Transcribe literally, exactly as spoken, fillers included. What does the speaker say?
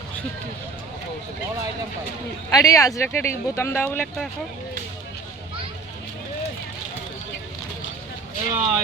সুতি। আর এই আজরাকের এই বোতাম দেওয়া বলে একটা দেখাও।